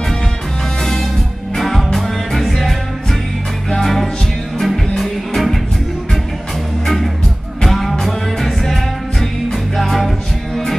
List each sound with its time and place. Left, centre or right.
1.6 s music: centre
7.6 s music: centre